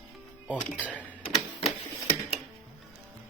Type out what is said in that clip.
От.